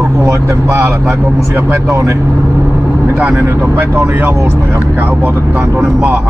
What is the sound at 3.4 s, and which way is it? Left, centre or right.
Speech, right.